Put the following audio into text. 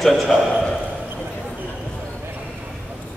進場。